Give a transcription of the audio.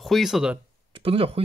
灰色的，不能叫灰。